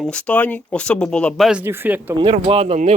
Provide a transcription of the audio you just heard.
стані, особо була без дефектів, не рвана, не.